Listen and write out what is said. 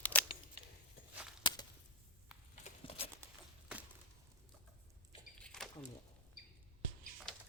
Kom her.